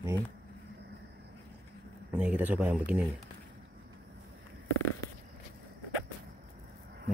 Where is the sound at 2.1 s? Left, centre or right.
Centre.